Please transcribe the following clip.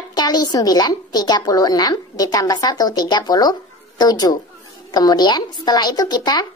Kali 9, 36, ditambah 1, 37. Kemudian setelah itu kita